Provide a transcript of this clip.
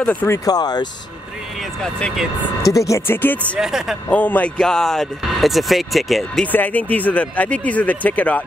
The three cars. The three idiots got tickets. Did they get tickets? Yeah. Oh my God. It's a fake ticket. I think these are the ticket.